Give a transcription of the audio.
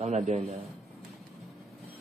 I'm not doing that.